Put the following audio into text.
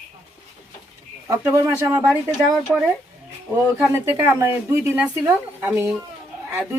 October মাসে আমার বাড়িতে যাওয়ার পরে ও ওখানে থেকে আমার 2 দিন আসছিল, আমি 2।